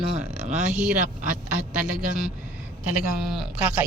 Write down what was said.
Mahirap at talagang.